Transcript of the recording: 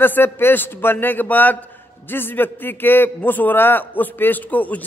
से पेस्ट बनने के बाद जिस व्यक्ति के मुँह हो रहा उस पेस्ट को उस।